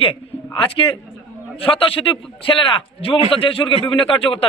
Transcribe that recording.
আজকে শত শত ছেলেরা যুব মোর্চা থেকে শুরু করে বিভিন্ন কার্যকর্তা।